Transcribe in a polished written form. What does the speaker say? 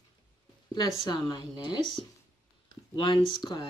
Plus or minus 1 square.